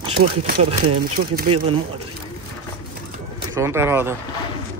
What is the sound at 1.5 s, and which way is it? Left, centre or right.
Speech, right.